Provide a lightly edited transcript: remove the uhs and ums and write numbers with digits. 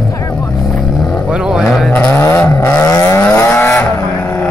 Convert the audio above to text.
Tire burst. I know, yeah.